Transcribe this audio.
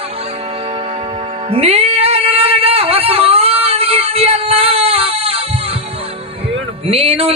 ನೀ ಏನು ನನಗ ಹೊಸಮಾನ್ಗಿತ್ತಿಯಲ್ಲ ನೀನು.